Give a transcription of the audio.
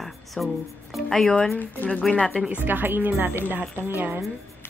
So, ayun, gagawin natin is kakainin natin lahat ng yan.